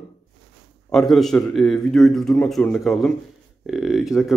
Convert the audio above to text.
Arkadaşlar, videoyu durdurmak zorunda kaldım. 2 dakika.